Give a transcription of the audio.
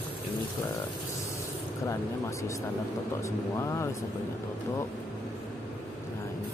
Ini kerannya masih standar Toto semua, wastafelnya Toto. Nah, ini.